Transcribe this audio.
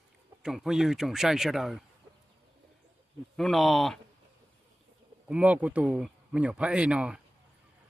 Tsoom phooj ywg tsoom saib sawv daws, hnub no kuv muab kuv tus me nyuam phab ej no.